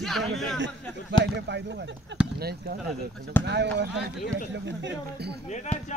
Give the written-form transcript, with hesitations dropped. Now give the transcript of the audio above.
नाही, काय? काय.